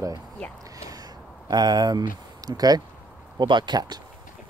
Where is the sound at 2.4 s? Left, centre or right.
Right.